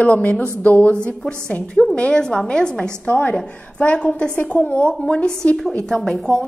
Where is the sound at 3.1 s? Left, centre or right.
Left.